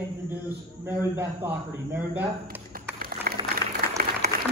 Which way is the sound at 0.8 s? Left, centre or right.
Centre.